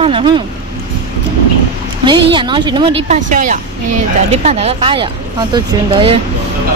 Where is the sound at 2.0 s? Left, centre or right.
Centre.